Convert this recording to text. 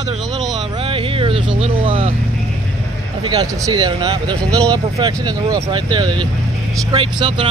There's a little, right here, there's a little, I don't know if you guys can see that or not, but there's a little imperfection in the roof right there. They scraped something.